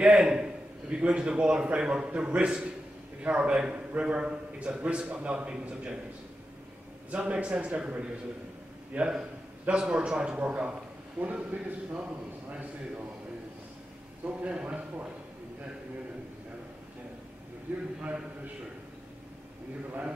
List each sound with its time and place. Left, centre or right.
0.0 s a man's voice: centre
7.1 s a man's voice: right
14.2 s a man's voice: right
18.0 s a man's voice: right